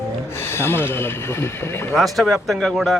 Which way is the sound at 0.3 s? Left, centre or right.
Left.